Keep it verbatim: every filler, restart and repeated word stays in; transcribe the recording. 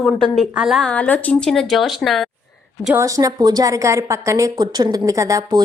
ఉంటుంది. అలా ఆలోచించిన జ్యోత్స్న జ్యోత్స్న పూజారి గారి పక్కనే కూర్చుంటుంది కదా. పూ.